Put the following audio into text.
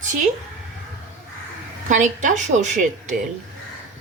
খানিকটা সর্ষের তেল।